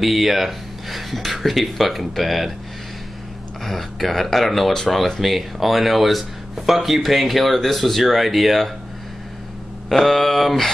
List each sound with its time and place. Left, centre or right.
0.0 s speech: centre
3.6 s speech: centre
9.8 s speech: centre